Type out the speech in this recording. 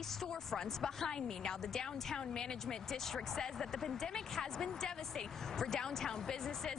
Storefronts behind me. Now, the Downtown Management District says that the pandemic has been devastating for downtown businesses.